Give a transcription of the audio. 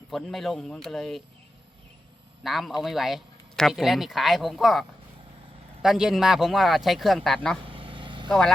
ฝนไม่ลงมันก็เลย น้ำเอาไม่ไหว ครับ ปีที่แล้วนี่ขายผมก็ ตอนเย็นมาผมก็ใช้เครื่องตัดเนาะก็วันละ